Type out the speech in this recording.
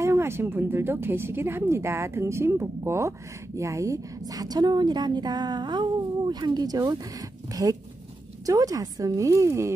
사용하신 분들도 계시긴 합니다. 등심 붓고 이 아이 4,000원이랍니다. 아우, 향기 좋은 백조 자스민.